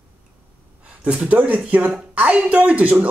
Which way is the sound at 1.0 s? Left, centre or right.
Right.